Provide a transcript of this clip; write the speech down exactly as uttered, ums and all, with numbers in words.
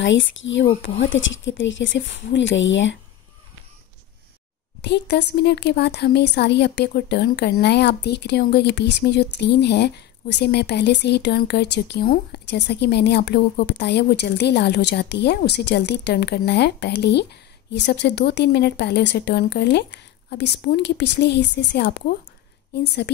Rice की है वो बहुत अच्छे के तरीके से फूल गई है। ठीक दस मिनट के बाद हमें सारी अप्पे को टर्न करना है। आप देख रहे होंगे कि बीच में जो तीन है उसे मैं पहले से ही टर्न कर चुकी हूँ। जैसा कि मैंने आप लोगों को बताया वो जल्दी लाल हो जाती है, उसे जल्दी टर्न करना है पहले ही। ये सबसे दो तीन मिनट पहले उसे टर्न कर लें। अब स्पून के पिछले हिस्से से आपको इन सभी।